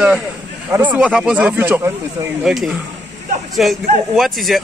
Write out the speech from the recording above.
We'll see what happens in the future. Okay. So what is your